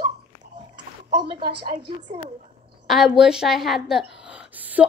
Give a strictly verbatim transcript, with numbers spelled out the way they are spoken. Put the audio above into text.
Oh my gosh, I do too. I wish I had the... So.